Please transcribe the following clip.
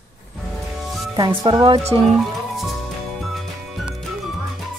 Thanks for watching.